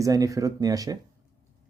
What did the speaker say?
ডিজাইনে ফেরত নিয়ে আসে।